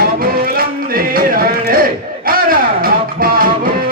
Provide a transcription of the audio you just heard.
புலந்தீரணே. அப்பா.